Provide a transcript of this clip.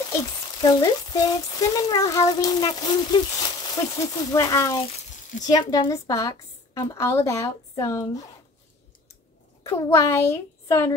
Exclusive Cinnamoroll Halloween Macaroon Plush, which this is what I jumped on this box. I'm all about some kawaii.